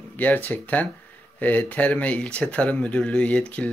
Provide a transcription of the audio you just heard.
Gerçekten Terme İlçe Tarım Müdürlüğü yetkilileri.